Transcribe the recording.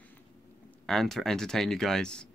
And to entertain you guys.